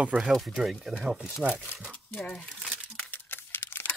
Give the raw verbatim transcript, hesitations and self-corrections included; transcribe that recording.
For a healthy drink and a healthy snack. Yeah.